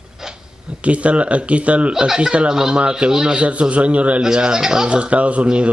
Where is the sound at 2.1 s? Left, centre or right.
Centre.